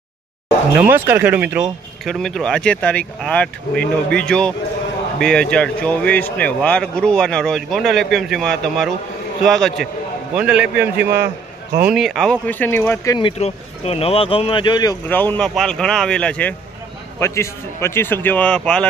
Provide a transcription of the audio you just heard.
નમસ્કાર ખેડૂત મિત્રો. આજે તારીખ 8 મહિનો બીજો 2024ને વાર ગુરુવારના રોજ ગોંડલ એપીએમસીમાં તમારું સ્વાગત છે. ગોંડલ એપીએમસીમાં ઘઉંની આવક વિશેની વાત કરીએ મિત્રો, તો નવા ઘઉંમાં જોઈ લો, ગ્રાઉન્ડમાં પાલ ઘણા આવેલા છે, 25 જેવા પાલ.